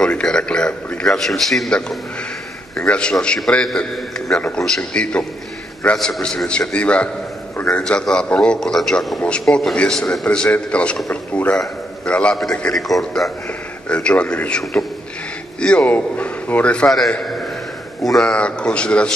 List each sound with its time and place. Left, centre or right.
0.0 s a man's voice: centre
13.8 s a man's voice: centre
18.2 s a man's voice: centre